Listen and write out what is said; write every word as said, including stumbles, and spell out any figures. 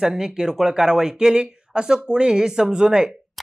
पोलिसांनी किरकोळ कारवाई केली असं कुणीही समजू नये.